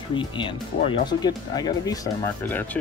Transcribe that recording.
3, and 4. You also get, I got a V-Star marker there too.